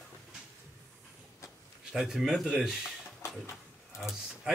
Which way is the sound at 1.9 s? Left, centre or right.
Centre.